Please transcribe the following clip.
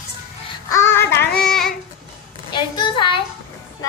아, 나는 12살.